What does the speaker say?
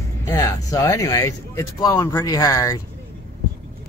Yeah, so anyways, it's blowing pretty hard.